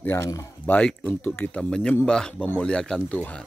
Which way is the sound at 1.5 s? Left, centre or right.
Centre.